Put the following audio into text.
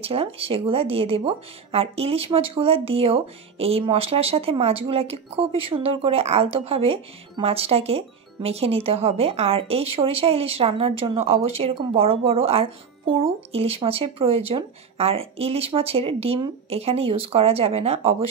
ছিলাম সেগুলা দিয়ে দেব। আর ইলিশ মাছগুলা দিয়েও এই মশলার সাথে মাছগুলাকে খুবই সুন্দর করে আলতোভাবে মাছটাকে মেখে নিতে হবে। আর এই সরিষা ইলিশ রান্নার জন্য অবশ্যই এরকম বড় বড় আর পুরু ইলিশ মাছের প্রয়োজন। আর ইলিশ মাছের ডিম এখানে ইউজ করা যাবে না। অবশ্যই।